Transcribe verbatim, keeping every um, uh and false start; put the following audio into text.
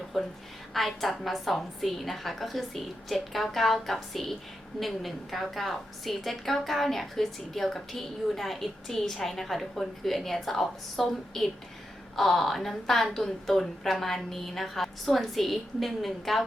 ทุกคนไอจัดมา สอง สีนะคะ ก็คือสี เจ็ดเก้าเก้า กับสี หนึ่งหนึ่งเก้าเก้า สี เจ็ดเก้าเก้า เนี่ยคือสีเดียวกับที่ยูนาอิจีใช้นะคะทุกคนคืออันเนี้ยจะออกส้มอิฐ เอ่อน้ำตาลตุ่นๆประมาณนี้นะคะ ส่วนสี หนึ่งหนึ่งเก้า